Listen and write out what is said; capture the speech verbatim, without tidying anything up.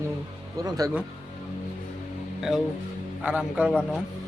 પૂરું થઈ ગયું, એવું આરામ કરવાનો.